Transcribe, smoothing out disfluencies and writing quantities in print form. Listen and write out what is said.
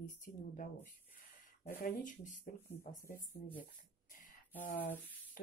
Нанести не удалось. Ограничимся только непосредственно веткой. То